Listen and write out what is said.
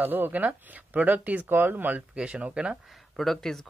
ఓకేనా? Product is called multiplication, ఓకేనా? Product is.